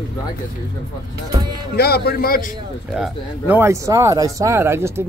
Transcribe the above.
Brad gets here, he's gonna fuck us up. Yeah, pretty much. Yeah. No, I saw it. I just didn't.